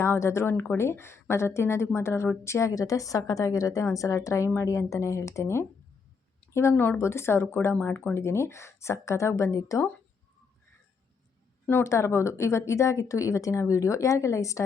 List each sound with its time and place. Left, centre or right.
0.0 s a woman's voice: left
6.7 s a woman's voice: left
8.2 s speech: left
11.8 s speech: left